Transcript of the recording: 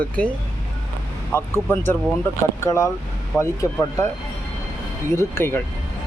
Acupuncture போன்ற கற்களால் பதிக்கப்பட்ட இருக்கைகள்.